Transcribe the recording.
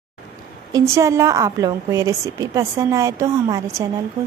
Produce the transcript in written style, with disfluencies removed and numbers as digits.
इंशाअल्लाह आप लोगों को ये रेसिपी पसंद आए तो हमारे चैनल को।